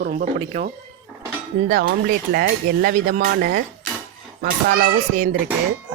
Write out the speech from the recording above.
ரொம்ப பிடிக்கும். இந்த ஆம்லேட்டில் எல்லா விதமான மசாலாவும் சேர்ந்துருக்கு.